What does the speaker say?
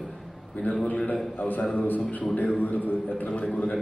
മിന്നൽ മുരളിയുടെ അവസാന ദിവസം ഷൂട്ട് ചെയ്ത് തീർത്ത് എത്ര മണിക്കൂർ?